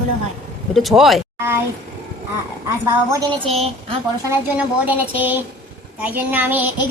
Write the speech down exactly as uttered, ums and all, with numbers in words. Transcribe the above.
হয়। এটা ছয়। আর আ- আজ বাবা বোর্ড এনেছে, আমার পড়াশোনার জন্য বোর্ড এনেছে, তাই জন্য আমি এই।